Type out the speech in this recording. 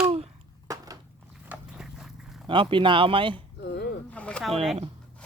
เอาปีหน้าเอาไหม เออ ทำบ่เศร้าได้